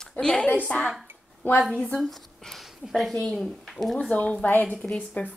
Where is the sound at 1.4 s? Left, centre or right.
Left.